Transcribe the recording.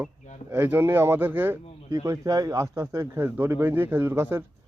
এই জন্যই আমাদেরকে কী করতে হয়, আস্তে আস্তে দড়ি বেঁধে খেজুর গাছের।